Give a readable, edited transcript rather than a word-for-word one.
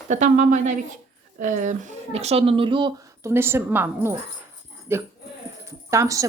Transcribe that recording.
Та там мама навіть, якщо на нулю, то вони ще, мам, ну, там ще.